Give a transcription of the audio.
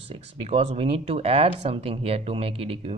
6, because we need to add something here to make it equivalent.